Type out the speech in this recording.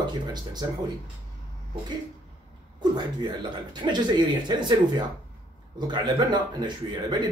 كيف أينشتاين، سامحوا لي. OK، كل واحد فيها على الأقل حنا جزائريين حتى نسالوا فيها. دوك على بالنا، أنا شوية على بالي.